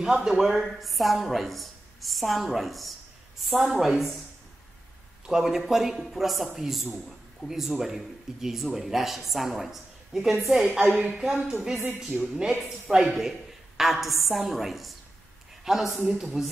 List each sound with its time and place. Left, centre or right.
0.0 s a man's voice: centre
5.2 s a man's voice: centre
10.9 s speech: right
11.1 s a woman's voice: centre
12.4 s a man's voice: centre